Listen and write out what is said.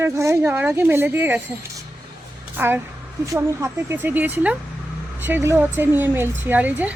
ঘরে যাওয়ার আগে মেলে দিয়ে গেছে, আর কিছু আমি হাতে কেচে দিয়েছিলাম, সেগুলো হচ্ছে নিয়ে মেলছি। আর এই যে